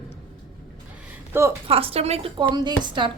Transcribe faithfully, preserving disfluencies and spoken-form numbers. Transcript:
তো ফার্স্ট আমরা একটু কম দিয়ে স্টার্ট।